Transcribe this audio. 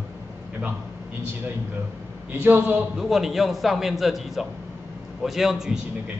有没有？隐形的影格。也就是说，如果你用上面这几种，我先用矩形的给。